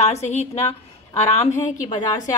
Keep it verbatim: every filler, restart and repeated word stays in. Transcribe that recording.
से ही इतना आराम है कि बाज़ार से।